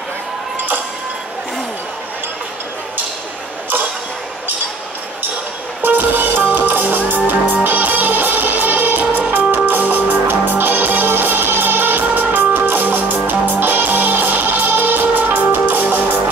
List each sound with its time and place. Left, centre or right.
5.8 s music: right